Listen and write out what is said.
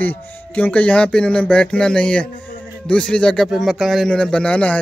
क्योंकि यहाँ पे इन्होंने बैठना नहीं है, दूसरी जगह पे मकान इन्होंने बनाना है।